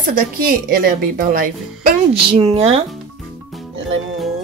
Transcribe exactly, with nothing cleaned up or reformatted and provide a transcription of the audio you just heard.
Essa daqui, ela é a Baby Alive Pandinha. Ela é muito